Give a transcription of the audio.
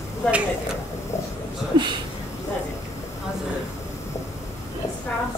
हजुर।